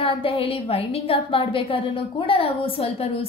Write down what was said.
ಅಂತ ಹೇಳಿ winding up ಮಾಡಬೇಕಾದ್ರೂ ಕೂಡ ನಾವು ಸ್ವಲ್ಪ ರೂಲ್ಸ್.